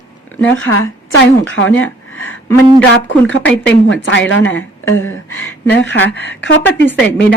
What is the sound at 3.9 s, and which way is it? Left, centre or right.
Speech, left.